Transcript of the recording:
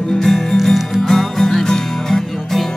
(no speech)